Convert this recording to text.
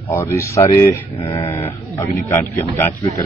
और इस सारे अग्निकांड की हम जांच भी करें।